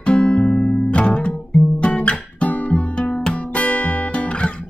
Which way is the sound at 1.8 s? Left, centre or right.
Left.